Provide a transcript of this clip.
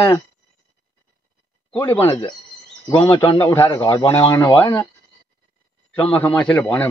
कसले बनाउँछ? गाउँमा चन्दा उठाएर घर बनाउनु भएन। समाजको मान्छेले भन्यो।